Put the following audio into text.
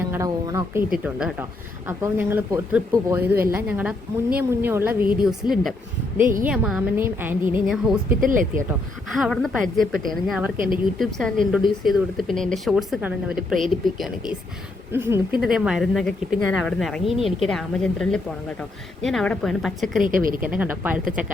ഞങ്ങളുടെ ഓണമൊക്കെ ഇട്ടിട്ടുണ്ട് കേട്ടോ. അപ്പം ഞങ്ങൾ ട്രിപ്പ് പോയതും എല്ലാം ഞങ്ങളുടെ മുന്നേ മുന്നേ ഉള്ള വീഡിയോസിലുണ്ട്. ഈ മാമനെയും ആൻറ്റീനെയും ഞാൻ ഹോസ്പിറ്റലിലെത്തി കേട്ടോ. അവിടെ നിന്ന് പരിചയപ്പെട്ടാണ് ഞാൻ അവർക്ക് എന്റെ YouTube channel introduce ചെയ്ത് കൊടുത്ത് പിന്നെ എന്റെ ഷോർട്സ് കാണാൻ അവർ പ്രേരിപ്പിക്കുകയാണ് കേസ്. പിന്നെ അതേ മരുന്നൊക്കെ കിട്ടി ഞാൻ അവിടെ നിന്ന് ഇറങ്ങി. ഇനി എനിക്ക് രാമചന്ദ്രനിൽ പോകണം കേട്ടോ. ഞാൻ അവിടെ പോയാണ് പച്ചക്കറിയൊക്കെ മേടിക്കുന്നത് കണ്ടോ. പഴുത്ത ചക്ക.